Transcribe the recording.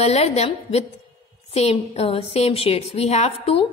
Color them with same shades. We have to